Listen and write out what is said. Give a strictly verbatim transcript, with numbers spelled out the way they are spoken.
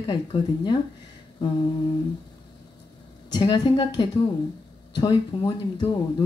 있거든요. 어, 제가 생각해도 저희 부모님도.